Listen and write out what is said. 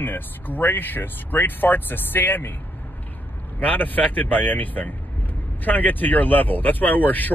Goodness gracious, great farts of Sammy. Not affected by anything. I'm trying to get to your level. That's why I wear shorts.